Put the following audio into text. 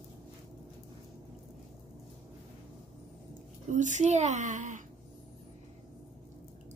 우수야.